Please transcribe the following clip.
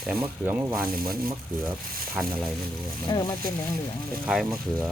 แต่มะเขือเมื่อวานเนี่ยเหมือนมะเขือพันธุ์อะไรไม่รู้อะ เออ มันเป็นเหลืองๆเลย คล้ายๆมะเขือ